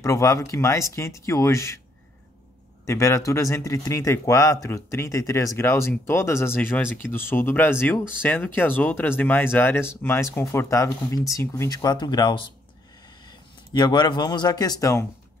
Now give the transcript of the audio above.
Provável que mais quente que hoje. Temperaturas entre 34 e 33 graus em todas as regiões aqui do sul do Brasil, sendo que as outras demais áreas mais confortável com 25, 24 graus. E agora vamos à questão.